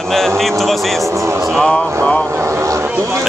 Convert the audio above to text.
Men inte vara sist. Så. Ja.